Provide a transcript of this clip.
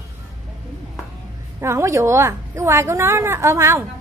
Rồi không có vừa. Cái quai của nó ôm không?